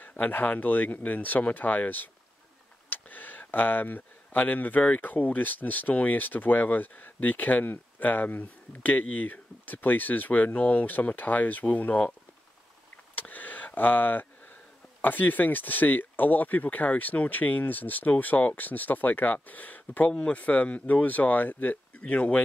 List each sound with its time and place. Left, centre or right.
0.0 s speech: left
12.9 s a sound: left
15.0 s speech: left
20.1 s speech: left